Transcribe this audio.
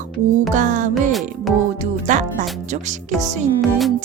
오감을 모두 다 만족시킬 수 있는.